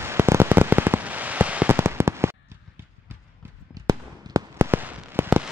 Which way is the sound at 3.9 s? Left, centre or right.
Right.